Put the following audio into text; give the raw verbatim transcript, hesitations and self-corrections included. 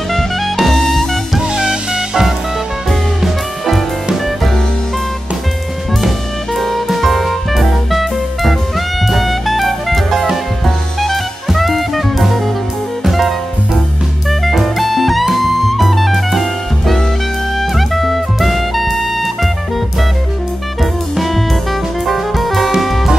(no speech)